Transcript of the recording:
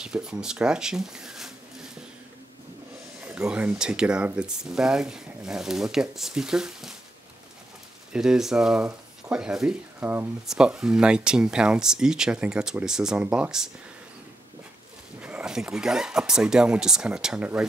Keep it from scratching. Go ahead and take it out of its bag and have a look at the speaker. It is quite heavy. It's about 19 pounds each. I think that's what it says on the box. I think we got it upside down. We'll just kind of turn it right.